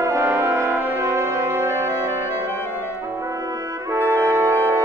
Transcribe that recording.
(no speech)